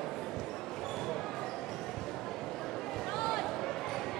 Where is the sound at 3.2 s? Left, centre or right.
Centre.